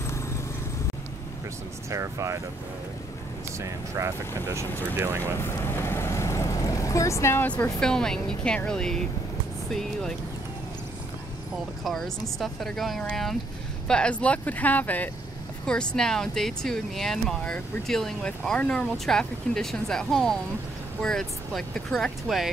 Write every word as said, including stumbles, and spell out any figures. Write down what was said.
Kristen's terrified of the insane traffic conditions we're dealing with. Of course, now as we're filming, you can't really see like all the cars and stuff that are going around. But as luck would have it, of course now, day two in Myanmar, we're dealing with our normal traffic conditions at home, where it's like the correct way.